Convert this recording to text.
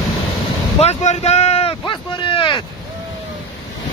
First body दा, first बरी।